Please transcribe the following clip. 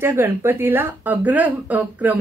गणपतीला अग्रक्रम.